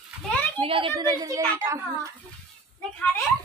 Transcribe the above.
देखा कितना जल्दी जल्दी काम। देखा रे।